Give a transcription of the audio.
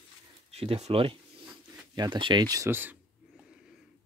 Și de flori. Iată și aici sus.